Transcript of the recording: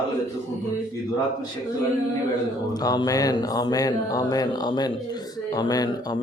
ఎత్తుకుంటూ ఈ దురాత్మ శక్తులన్నీ వెళ్ళిపోవాలి. Amen, amen, amen, amen, amen, amen.